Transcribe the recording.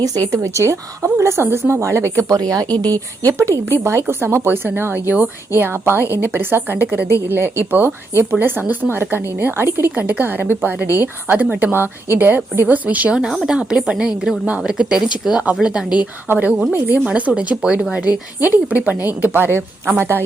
சேர்த்து வச்சு அவங்கள சந்தோஷமா வாழ வைக்க போறியா? ஏண்டி எப்படி இப்படி வாய் கூசாம போய் சொன்னா? ஐயோ என் அப்பா என்ன பெருசா கண்டுக்கிறதே இல்ல, இப்போ என் புள்ள சந்தோஷமா இருக்கானேன்னு அடிக்கடி கண்டுக்க ஆரம்பிப்பாருடி. அது மட்டுமா, இந்த டிவோர்ஸ் விஷயம் நாம தான் அப்ளை பண்ணங்கிற உண்மை அவருக்கு தெரிஞ்சுக்கு அவ்வளவுதாண்டி. அவரு உண்மையிலேயே மனசு உடைஞ்சு போயிடுவாரு. ஏன்டி இப்படி பண்ண? இங்க பாரு அம்மா.